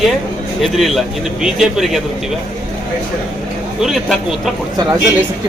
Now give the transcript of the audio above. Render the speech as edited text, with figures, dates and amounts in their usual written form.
ಎದುರಿಲ್ಲ, ಇನ್ನು ಬಿಜೆಪಿಗೆ ಎದುರ್ತೀವಿ. ಇವರಿಗೆ ತಕ್ಕ ಉತ್ತರ ಕೊಡ್ತಾರೆ. ಸರ್, ರಾಜ್ಯದಲ್ಲಿ.